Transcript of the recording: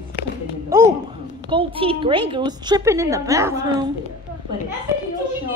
Oh, Gold Teeth Grey Goose tripping in the bathroom. But it still.